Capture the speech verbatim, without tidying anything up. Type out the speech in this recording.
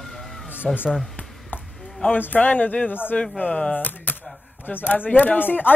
So so. I was trying to do the super, just as he Yeah, but you see, I.